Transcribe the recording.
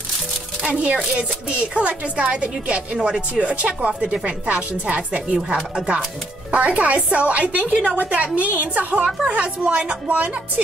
And here is the collector's guide that you get in order to check off the different fashion tags that you have gotten. All right, guys, so I think you know what that means. Harper has won 1, 2,